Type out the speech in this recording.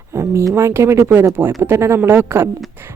മീൻ വാങ്ങിക്കാൻ വേണ്ടി പോയതാണ്. പോയപ്പോൾ തന്നെ നമ്മൾ.